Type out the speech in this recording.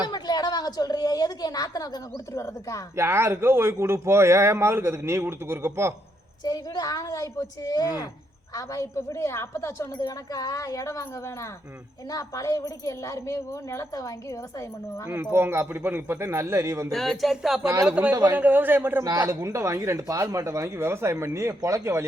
வீட்டுல இடம் வாங்க சொல்றியே, எதுக்கு என் நாத்தனாருக்கு அங்க கொடுத்துட்டு வர்றதுக்கா? யாருக்கோ போய் கொடு போ. என் மகளுக்கு அதுக்கு நீ கொடுத்து கொடுக்க போ. சரி விடு, ஆனதாகி போச்சு. அவ இப்ப விடு, அப்பத்தா சொன்னது கணக்கா இடம் வாங்க வேணாம். என்ன பழைய வீடுக்கு எல்லாருமே நிலத்தை வாங்கி விவசாயம் பண்ணுவாங்க. போங்க, அப்படி பண்ணுங்க. இப்பதான் நல்ல அறிவு வந்துருக்கு. சரி, அப்ப நிலத்தை நாலு குண்டை வாங்கி நாங்க விவசாயம் பண்றோம். 4 குண்டை வாங்கி 2 பால் மாட்டை வாங்கி விவசாயம் பண்ணி பொழைக்க வழி.